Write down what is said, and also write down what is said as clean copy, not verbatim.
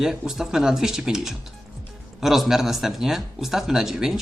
Ustawmy na 250. Rozmiar następnie ustawmy na 9.